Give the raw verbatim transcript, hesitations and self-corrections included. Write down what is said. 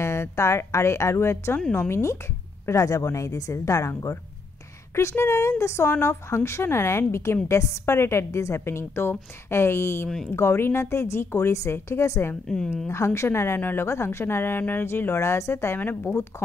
তাৰ আৰু এজন নমিনিক ৰাজা বনাই দিছিল দাৰাংগৰ। Krishnanarayan, the son of Hansha Narayan, became desperate at this happening. তো এই গৌৰীনাথে যি কৰিছে, ঠিক আছে, হংসনাৰায়ণৰ লগত, হংসনাৰায়ণৰ যি ল'ৰা আছে, তাই মানে বহুত।